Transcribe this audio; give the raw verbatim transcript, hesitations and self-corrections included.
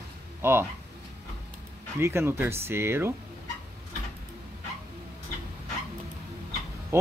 Ó, clica no terceiro.